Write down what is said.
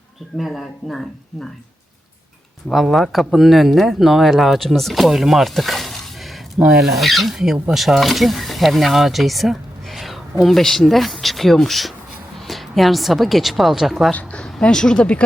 Tut mir leid, nein, nein. Vallahi kapının önüne Noel ağacımızı koydum artık. Noel ağacı, yılbaşı ağacı, her ne ağacıysa 15'inde çıkıyormuş. Yarın sabah geçip alacaklar. Ben şurada birkaç